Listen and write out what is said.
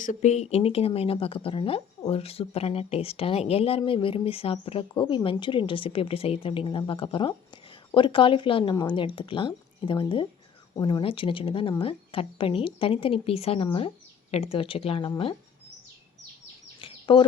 Recipe இன்றைக்கி நம்ம என்ன பார்க்க போகிறோன்னா, ஒரு சூப்பரான டேஸ்ட்டான எல்லாருமே விரும்பி சாப்பிட்ற கோபி மஞ்சூரியன் ரெசிபி எப்படி செய்யுது அப்படின்னு தான் பார்க்க போகிறோம். ஒரு காலிஃப்ளவர் நம்ம வந்து எடுத்துக்கலாம். இதை வந்து ஒன்று ஒன்றா சின்ன சின்னதாக நம்ம கட் பண்ணி தனித்தனி பீஸாக நம்ம எடுத்து வச்சுக்கலாம். நம்ம இப்போ ஒரு